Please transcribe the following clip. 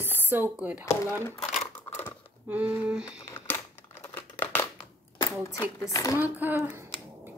So good. Hold on. I'll take this marker.